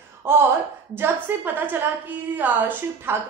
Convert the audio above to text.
और जब से पता चला कि शिव ठाकरे